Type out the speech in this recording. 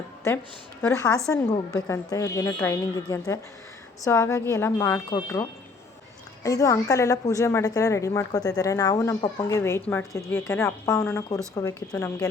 ಮತ್ತು ಇವರು ಹಾಸನ್ಗೆ ಹೋಗ್ಬೇಕಂತೆ, ಇವ್ರಿಗೇನೋ ಟ್ರೈನಿಂಗ್ ಇದೆಯಂತೆ. ಸೊ ಹಾಗಾಗಿ ಎಲ್ಲ ಮಾಡಿಕೊಟ್ರು. ಇದು ಅಂಕಲ್ ಎಲ್ಲ ಪೂಜೆ ಮಾಡೋಕ್ಕೆಲ್ಲ ರೆಡಿ ಮಾಡ್ಕೋತಾ ಇದ್ದಾರೆ. ನಾವು ನಮ್ಮ ಪಪ್ಪಂಗೆ ವೆಯ್ಟ್ ಮಾಡ್ತಿದ್ವಿ, ಯಾಕಂದರೆ ಅಪ್ಪ ಅವನನ್ನು ಕೂರಿಸ್ಕೋಬೇಕಿತ್ತು ನಮಗೆಲ್ಲ.